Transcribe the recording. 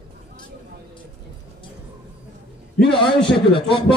Yine aynı şekilde toplam.